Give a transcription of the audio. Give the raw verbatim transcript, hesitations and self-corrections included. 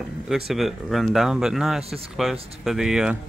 It looks a bit run down, but no, it's just closed for the uh,